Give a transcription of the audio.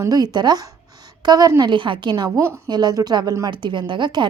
ಒಂದು ಈ ಥರ ಕವರ್ನಲ್ಲಿ ಹಾಕಿ ನಾವು ಎಲ್ಲಾದರೂ ಟ್ರಾವೆಲ್ ಮಾಡ್ತೀವಿ ಅಂದಾಗ ಕ್ಯಾರಿ.